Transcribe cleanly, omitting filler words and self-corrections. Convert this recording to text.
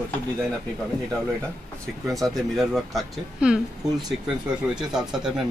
প্রচুর ডিজাইন আপনি পাবেন। এটা হলো, এটা সিকোয়েন্স সাথে মিরর ওয়ার্ক থাকছে, ফুল সিকোয়েন্স ওয়ার্ক রয়েছে, তার সাথে আপনার।